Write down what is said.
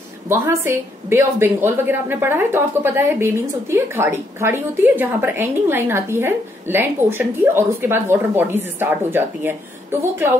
वहां से बे ऑफ बंगाल वगैरह आपने पढ़ा है तो आपको पता है बे मीन्स होती है खाड़ी, खाड़ी होती है जहां पर एंडिंग लाइन आती है लैंड पोर्शन की और उसके बाद water bodies start हो जाती हैं। तो वो क्लाउड।